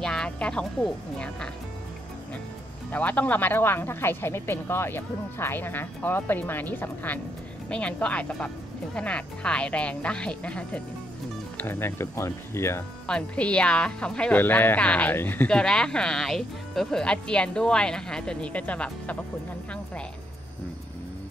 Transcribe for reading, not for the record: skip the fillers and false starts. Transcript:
ยาแก้ท้องผูกอย่างเงี้ยค่ะ นะแต่ว่าต้องระมัดระวังถ้าใครใช้ไม่เป็นก็อย่าเพิ่งใช้นะคะ เพราะว่าปริมาณนี้สำคัญ ไม่งั้นก็อาจจะแบบถึงขนาดถ่ายแรงได้นะคะถึง ถ่ายแรงจนอ่อนเพลีย อ่อนเพลียทำให้แบบร่างกายเกลือแร่หายเผลอๆอาเจียนด้วยนะคะตัวนี้ก็จะแบบสรรพคุณค่อนข้างแรง